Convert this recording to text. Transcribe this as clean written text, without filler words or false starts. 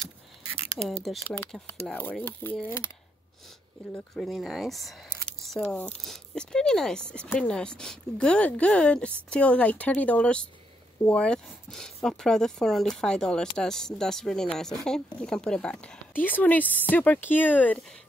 There's like a flower in here. It looks really nice. So it's pretty nice. It's pretty nice. Good, good. Still like $30 worth of product for only $5. That's really nice. Okay, you can put it back. This one is super cute.